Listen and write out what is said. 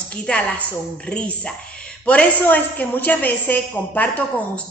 Quita la sonrisa. Por eso es que muchas veces comparto con ustedes.